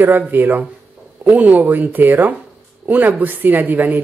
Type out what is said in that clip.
A velo, un uovo intero, una bustina di vaniglia.